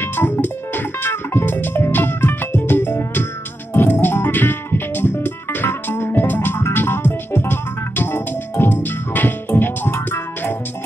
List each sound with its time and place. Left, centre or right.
0.0 s music: left